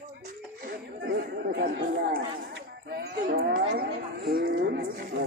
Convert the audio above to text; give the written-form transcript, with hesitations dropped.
เพชรนครพังงา 2-0